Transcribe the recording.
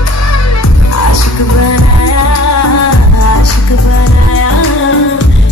आशिक बनाया, आशिक बनाया।